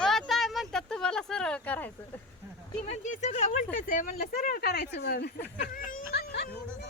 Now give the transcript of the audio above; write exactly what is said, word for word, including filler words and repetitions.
काय म्हणतात तुम्हाला सरळ करायचं. ती म्हणजे सगळं उलटच आहे, म्हणलं सरळ करायचं मग.